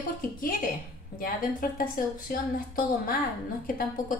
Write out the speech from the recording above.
Porque quiere, ya dentro de esta seducción no es todo mal, no es que tampoco.